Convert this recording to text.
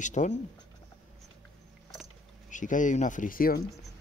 Pistón. Sí que hay una fricción.